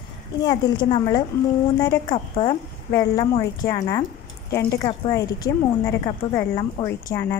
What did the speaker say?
ഇനി അതിലേക്ക് നമ്മൾ 3.5 കപ്പ് വെള്ളം ഒഴിക്കുകയാണ്. 2 കപ്പ് അരിക്ക് 3.5 കപ്പ് വെള്ളം ഒഴിക്കുകയാണ്.